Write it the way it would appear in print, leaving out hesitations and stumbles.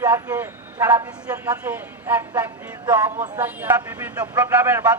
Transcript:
সারা বিশ্বের কাছে একটা গৃহীত অবস্থায় বিভিন্ন প্রোগ্রামের মাধ্যমে।